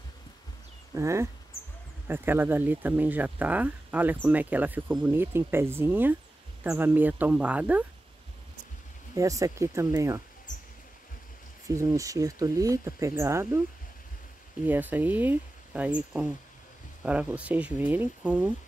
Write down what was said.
Né? Aquela dali também já tá. Olha como é que ela ficou bonita, em pezinha. Tava meia tombada. Essa aqui também, ó. Fiz um enxerto ali, tá pegado. E essa aí, tá aí com... Para vocês verem como